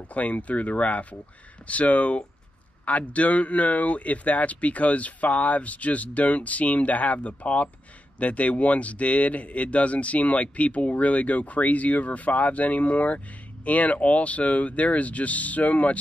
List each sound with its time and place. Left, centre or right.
0.1 s speech: left